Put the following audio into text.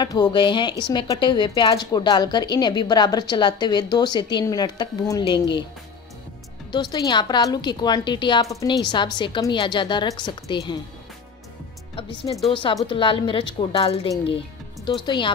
हो गए हैं। इसमें कटे हुए प्याज को डालकर इन्हें भी बराबर चलाते हुए 2 से 3 मिनट तक भून लेंगे। दोस्तों, यहाँ पर आलू की क्वांटिटी आप अपने हिसाब से कम या ज़्यादा रख सकते हैं। अब इसमें 2 साबुत लाल मिर्च को डाल देंगे। दोस्तों, यहाँ